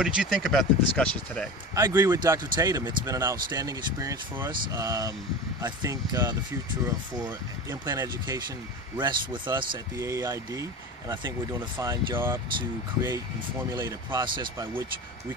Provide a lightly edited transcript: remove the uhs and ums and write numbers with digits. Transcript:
What did you think about the discussions today? I agree with Dr. Tatum. It's been an outstanding experience for us. I think the future for implant education rests with us at the AAID, and I think we're doing a fine job to create and formulate a process by which we